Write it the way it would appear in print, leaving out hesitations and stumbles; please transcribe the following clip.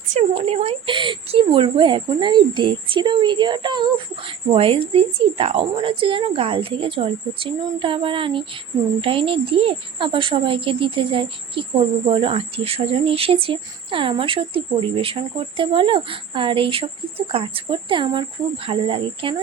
মনে হয়। কি বলবো, এখন আমি দেখছি না ভিডিওটা, উফ, ভয়েস দিচ্ছি তাও মনে হচ্ছে যেন গাল থেকে জল পড়ছে। নুনটা আবার আনি, নুনটা এনে দিয়ে আবার সবাইকে দিতে যাই। কী করবো বলো, আত্মীয় স্বজন এসেছে, আর আমার সত্যি পরিবেশন করতে বলো আর এই সব কিছু কাজ করতে আমার খুব ভালো লাগে। কেন?